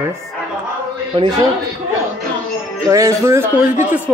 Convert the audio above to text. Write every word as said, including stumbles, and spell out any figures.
Nice. Anisha? Oh, yeah, it's cool. Where'd you get this one?